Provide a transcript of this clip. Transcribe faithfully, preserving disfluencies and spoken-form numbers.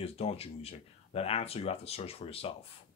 Is, don't you, Eijay? That answer you have to search for yourself.